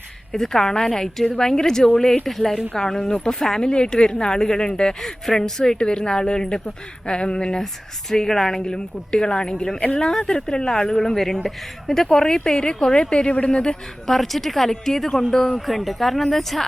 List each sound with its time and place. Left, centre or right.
0.3 s a woman's voice: centre
14.1 s a woman's voice: centre